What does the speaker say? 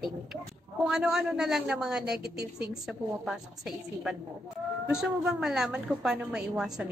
Kung ano-ano na lang na mga negative things na pumapasok sa isipan mo. Gusto mo bang malaman kung paano maiwasan?